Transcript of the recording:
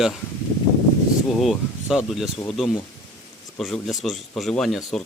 Свого саду, для свого дому, для споживання сорт.